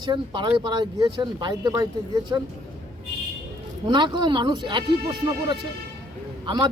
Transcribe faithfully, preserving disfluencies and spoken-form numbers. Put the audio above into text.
পাড়ায় পাড়ায় গিয়েছেন, বাড়িতে বাড়িতে গিয়েছেন, ওনাকেও মানুষ একই প্রশ্ন করেছে। আমার।